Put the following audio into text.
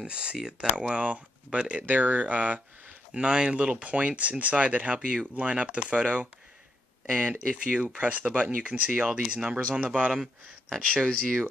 See it that well, but there are 9 little points inside that help you line up the photo, and if you press the button you can see all these numbers on the bottom. That shows you.